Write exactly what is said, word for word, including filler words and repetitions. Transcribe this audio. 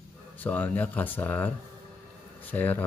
Soalnya kasar, saya.